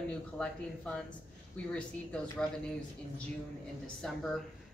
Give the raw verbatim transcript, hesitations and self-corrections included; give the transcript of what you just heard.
New collecting funds. We received those revenues in June and December.